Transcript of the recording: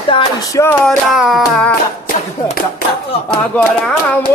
E chora. Agora amor.